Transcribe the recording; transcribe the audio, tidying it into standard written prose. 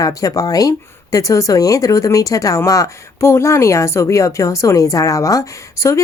ဖြစ်ပါတယ်။တချို့ဆိုရင်သူတို့သမီးထက်တောင်မှပိုလှနေရဆိုပြီးတော့ပြောဆိုနေကြတာပါ။ဆို။